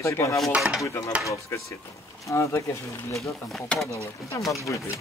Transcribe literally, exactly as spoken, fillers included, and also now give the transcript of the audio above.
Если бы она была отбыта, она была бы с кассетой. А таке щось, блядь, да, там попадало. Там отбытый.